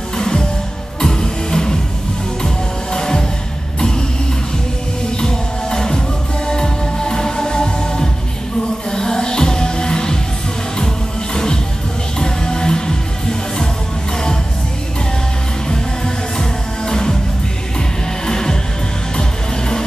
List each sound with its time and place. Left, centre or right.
0.2 s music: left
5.1 s music: left
11.3 s music: left
15.7 s music: centre